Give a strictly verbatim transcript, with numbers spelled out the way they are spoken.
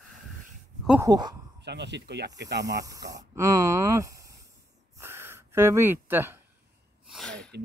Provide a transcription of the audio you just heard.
Huhhuh. Sanositko jatketaan matkaa? Mm. Se viittä. Äiti.